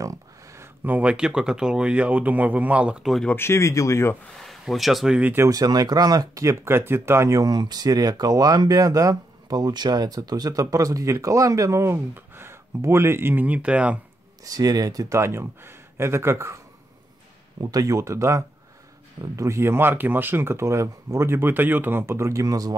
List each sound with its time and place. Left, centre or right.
0.0 s a sound: right
0.8 s speech: centre
3.0 s speech: centre
3.3 s speech: left
4.4 s speech: centre
5.5 s speech: right
7.3 s speech: right; by 13.9 s centre
14.4 s speech: right
15.1 s speech: right
17.6 s speech: right